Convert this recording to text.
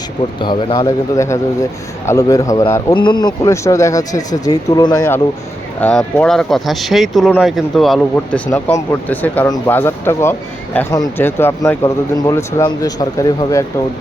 পড়তে হবে, নাহলে কিন্তু দেখা যাবে যে আলু বের হবে না। আর অন্য অন্য কোলেস্টোর দেখাচ্ছে যে যেই তুলনায় আলু পড়ার কথা সেই তুলনায় কিন্তু আলু পড়তেছে না, কম পড়তেছে, কারণ বাজারটা কম। এখন যেহেতু আপনার গতদিন বলেছিলাম যে সরকারিভাবে একটা